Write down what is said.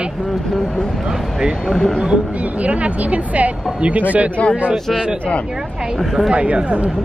You don't have to, you can sit. You can sit. Take your time, sit, sit. You're okay. Yeah.